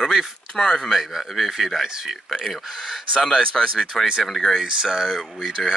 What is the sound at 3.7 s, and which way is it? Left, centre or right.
Speech, centre.